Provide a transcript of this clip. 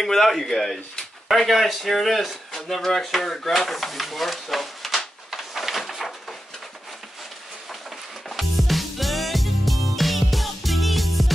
Without you guys. Alright guys, here it is. I've never actually ordered graphics before, so.